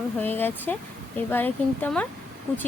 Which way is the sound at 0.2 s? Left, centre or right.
Centre.